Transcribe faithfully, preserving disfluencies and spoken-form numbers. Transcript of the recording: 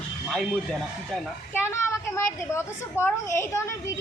মাইর মুই দেয় না, পিটায় না? কেন আমাকে মার দেবে? অথচ বরং এই ধরনের ভিডিও।